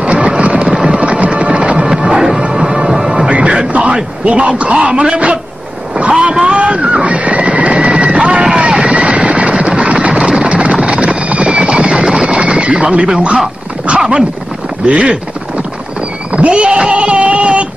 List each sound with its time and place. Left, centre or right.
0.0 s a sound: right
0.8 s music: right
3.3 s music: right
4.7 s a man's voice: right
5.9 s vehicle: right
6.4 s neigh: right
10.2 s vehicle: right
10.8 s horse: right
11.9 s music: centre
12.4 s horse: right
13.9 s dog: right
14.9 s speech: right
16.3 s a sound: right